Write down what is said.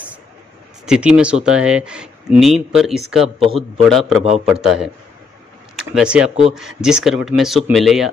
स्थिति में सोता है, नींद पर इसका बहुत बड़ा प्रभाव पड़ता है। वैसे आपको जिस करवट में सुख मिले या